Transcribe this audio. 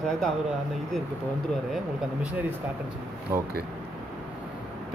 அவர் அந்த இது இருக்குது, இப்போ வந்துருவார். உங்களுக்கு அந்த மிஷினரிஸ் காட்டுறேன்னு சொல்லி. ஓகே.